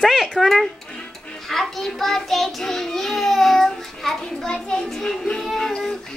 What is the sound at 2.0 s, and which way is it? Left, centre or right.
Child singing, centre.